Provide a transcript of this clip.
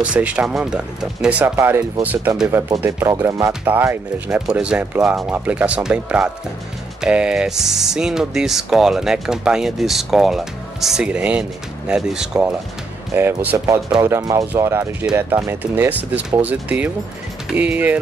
Você está mandando. Então, nesse aparelho você também vai poder programar timers, né? Por exemplo, uma aplicação bem prática, sino de escola, né? Campainha de escola, sirene, né? De escola. Você pode programar os horários diretamente nesse dispositivo e